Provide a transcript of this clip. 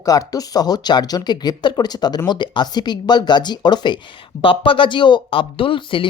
কার্তুজ সহ চারজনকে গ্রেপ্তার করেছে। তাদের মধ্যে আসিফ ইকবাল গাজী ওরফে বাপ্পা গাজী ও আব্দুল সেলিম।